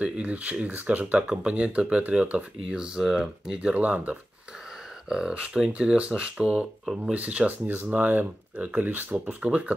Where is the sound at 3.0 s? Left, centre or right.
Centre.